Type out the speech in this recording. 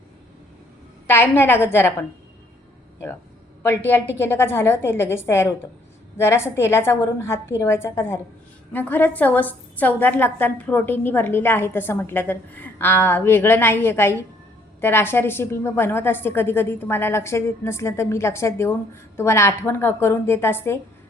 Time नाही लागत जरा पण. हे बघ, पलटी आलटी केलं का झालं, ते लगेच तयार होतं. जरासं तेलाचा वरून हात फिरवायचा का झालं. खरंच चवदार लागतं आणि प्रोटीननी भरलेलं आहे तसं म्हटलं तर, वेगळं नाही आहे काही. तर अशा रेसिपी मी बनवत असते कधी कधी. तुम्हाला लक्षात येत नसलं तर मी लक्षात देऊन तुम्हाला आठवण करून देत असते.